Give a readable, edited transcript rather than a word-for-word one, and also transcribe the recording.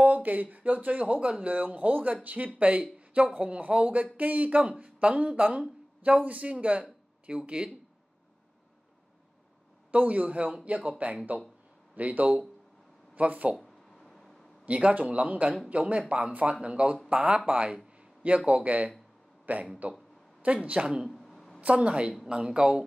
技，有最好嘅良好嘅設備，有雄厚嘅基金等等優先嘅條件，都要向一個病毒嚟到屈服。而家仲諗緊有咩辦法能夠打敗一個嘅病毒，即係人真係能夠。